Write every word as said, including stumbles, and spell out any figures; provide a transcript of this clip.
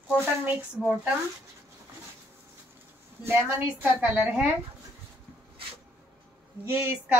Cotton mix bottom, lemon इसका colour है, ये इसका।